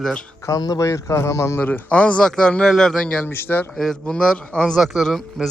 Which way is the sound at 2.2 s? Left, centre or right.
Left.